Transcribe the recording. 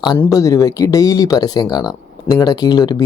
50 രൂപയ്ക്ക് ഡെയിലി പരസ്യം കാണാം. നിങ്ങളുടെ കീഴിലൊരു.